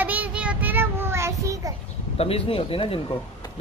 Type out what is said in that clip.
तमीज नहीं होती ना, वो ऐसी ही करते। तमीज़ नहीं होती ना जिनको।